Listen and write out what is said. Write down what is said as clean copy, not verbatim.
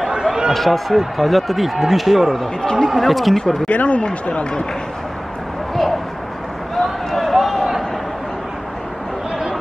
Aşağısı tadilatta değil. Bugün şey var orada. Etkinlik mi ne Etkinlik var. Gelen olmamıştı herhalde.